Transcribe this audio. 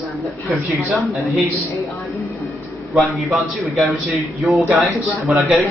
computer, and he's running Ubuntu. We go to your games, and when I go